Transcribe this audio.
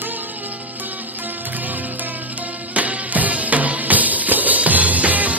(no speech)